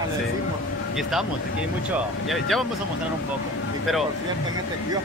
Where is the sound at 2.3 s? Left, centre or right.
Centre.